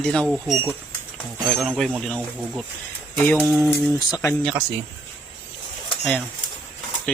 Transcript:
Hindi nahuhugot. O, kahit anong gawin mo, hindi nahuhugot. Eh yung sa kanya kasi, ayan. Ito.